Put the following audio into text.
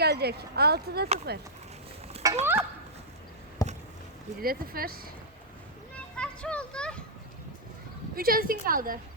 Gelecek. 6'da 0. 7'de 0. Ne kaç oldu? 3 asistin kaldı.